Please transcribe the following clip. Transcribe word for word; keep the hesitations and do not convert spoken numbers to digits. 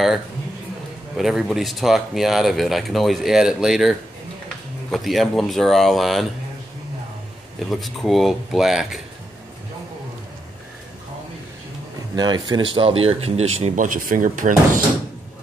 But everybody's talked me out of it. I can always add it later, but the emblems are all on. It looks cool, black. Now I finished all the air conditioning, a bunch of fingerprints.